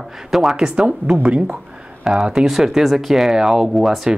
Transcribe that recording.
Então a questão do brinco, tenho certeza que é algo a ser